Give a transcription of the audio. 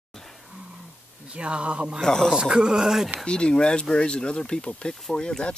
Yum, are those good. Eating raspberries that other people pick for you, that's